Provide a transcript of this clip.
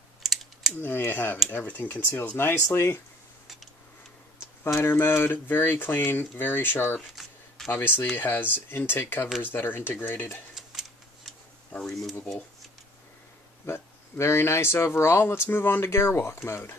And there you have it. Everything conceals nicely. Fighter mode, very clean, very sharp. Obviously it has intake covers that are integrated or removable. But very nice overall. Let's move on to Gerwalk mode.